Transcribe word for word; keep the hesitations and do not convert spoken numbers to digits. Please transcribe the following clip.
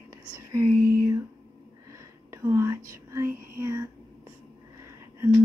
Is for you to watch my hands and.